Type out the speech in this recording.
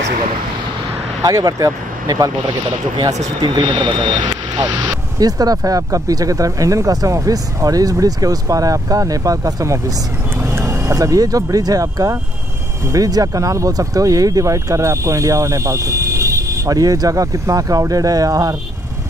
Possible है। आगे बढ़ते हैं अब नेपाल बॉर्डर की तरफ, जो कि यहाँ से सिर्फ 3 किलोमीटर बचा हुआ है। आओ। इस तरफ है आपका पीछे की तरफ Indian custom office और इस ब्रिज के उस पार है आपका नेपाल कस्टम ऑफिस। मतलब ये जो ब्रिज है आपका, ब्रिज या कनाल बोल सकते हो, यही डिवाइड कर रहा है आपको इंडिया और नेपाल से। और ये जगह कितना क्राउडेड है यार।